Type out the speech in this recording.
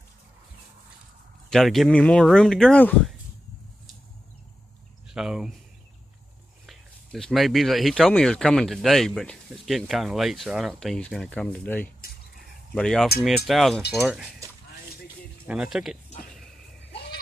That'll give me more room to grow. So this may be that he told me he was coming today, but it's getting kind of late, so I don't think he's going to come today. But he offered me 1,000 for it, and I took it.